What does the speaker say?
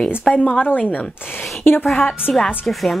By modeling them. You know, perhaps you ask your family